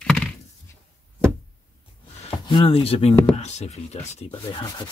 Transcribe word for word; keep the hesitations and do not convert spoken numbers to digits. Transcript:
None of these have been massively dusty, but they have had